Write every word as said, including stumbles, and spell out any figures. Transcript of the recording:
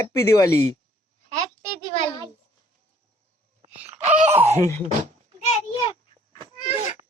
Happy Diwali. Happy Diwali.